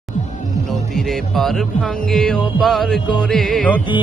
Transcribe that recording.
নদীরে পার ভাঙ্গে ও পার করে। নদী।